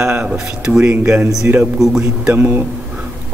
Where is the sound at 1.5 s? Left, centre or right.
Right.